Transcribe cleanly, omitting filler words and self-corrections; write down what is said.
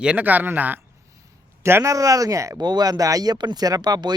என்ன காரணம்னா திணறாருங்க. ஒவ்வொரு அந்த ஐயப்பன் சிறப்பாக போய்.